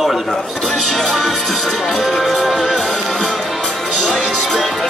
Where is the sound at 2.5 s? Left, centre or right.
Centre.